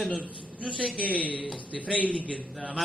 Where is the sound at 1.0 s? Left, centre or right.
Left.